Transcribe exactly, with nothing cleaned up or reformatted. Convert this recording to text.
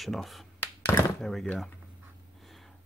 Off. There we go.